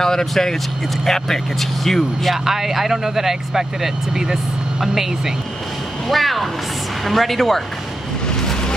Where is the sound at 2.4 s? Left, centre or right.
Centre.